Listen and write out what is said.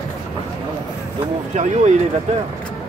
Dans mon chariot et élévateur.